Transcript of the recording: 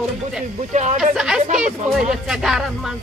اَسہِ کیٛازِ مٲرِتھ ژےٚ گرن منٛز؟